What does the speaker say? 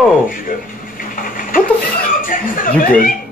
You good? What the You good?